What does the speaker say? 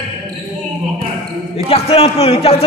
Écartez un peu, écartez.